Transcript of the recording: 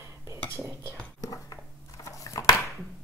Bir çilek.